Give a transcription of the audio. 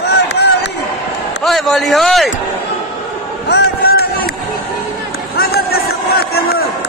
Hai, Vali, hai! Hai, mă, că se poate, mă!